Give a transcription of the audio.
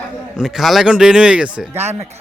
মানে খাল এখন ড্রেন হয়ে গেছে। গান।